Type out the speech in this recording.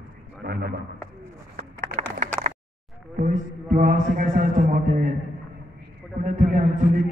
ধন্যবাদ। Tiwa Sikasar Chomote Kothia Thuli Anchalik.